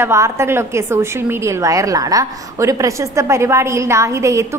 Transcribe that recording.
വാർത്തകളൊക്കെ സോഷ്യൽ മീഡിയയിൽ വൈറലാണ്. ഒരു പ്രശസ്ത പരിപാടിയിൽ നാഹിദ.